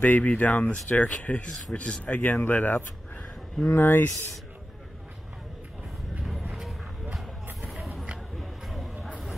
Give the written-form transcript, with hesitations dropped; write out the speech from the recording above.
Baby down the staircase, which is again lit up. Nice.